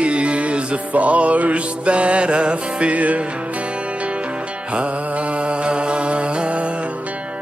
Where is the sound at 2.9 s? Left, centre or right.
Right.